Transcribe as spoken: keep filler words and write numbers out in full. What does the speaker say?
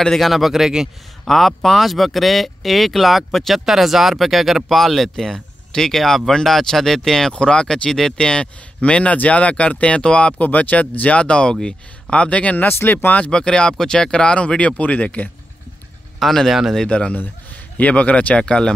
दिखाना बकरे की। आप पांच बकरे एक लाख पचहत्तर हज़ार रुपये के अगर पाल लेते हैं, ठीक है, आप वंडा अच्छा देते हैं, खुराक अच्छी देते हैं, मेहनत ज़्यादा करते हैं, तो आपको बचत ज़्यादा होगी। आप देखें नस्ली पांच बकरे आपको चेक करा रहा हूँ, वीडियो पूरी देखें। आने दे आने दे, इधर आने दे। ये बकरा चेक कर लें।